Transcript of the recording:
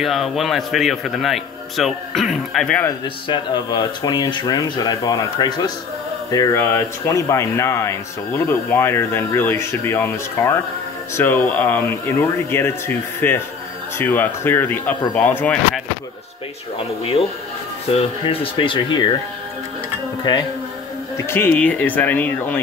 One last video for the night. So I've got this set of 20-inch rims that I bought on Craigslist. They're 20 by 9, so a little bit wider than really should be on this car. So in order to get it to fit to clear the upper ball joint, I had to put a spacer on the wheel. So here's the spacer here. Okay. The key is that I needed only